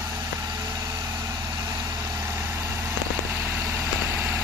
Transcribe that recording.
(no speech)